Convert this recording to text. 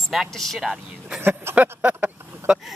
Smack the shit out of you.